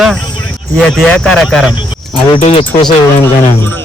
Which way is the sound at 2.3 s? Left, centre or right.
Left.